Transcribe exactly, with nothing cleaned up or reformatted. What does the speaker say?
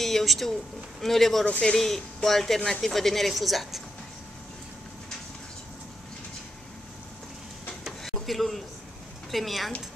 Eu știu, nu le vor oferi o alternativă de nerefuzat. Copilul premiant.